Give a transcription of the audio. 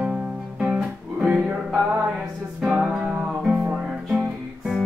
With your eyes, a smile from your cheeks.